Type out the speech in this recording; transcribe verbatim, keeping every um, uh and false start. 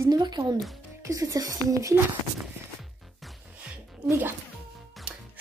dix-neuf heures quarante-deux. Qu'est-ce que ça signifie là? Les gars.